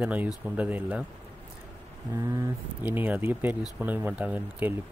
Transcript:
இதை நான் யூஸ் பண்ணுறதே இல்லை. இனி அதிக பேர் யூஸ் பண்ணவே மாட்டாங்கன்னு கேள்வி.